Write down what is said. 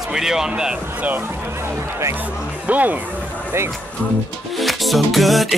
Video on that. So thanks. Boom. Thanks. So good.